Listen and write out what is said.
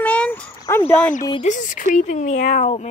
Man, I'm done, dude. This is creeping me out, man.